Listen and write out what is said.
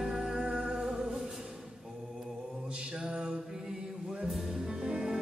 All shall be well.